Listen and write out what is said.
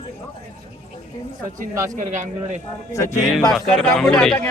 Sachin Bhaskar Gangurde. Sachin Bhaskar Gangurde.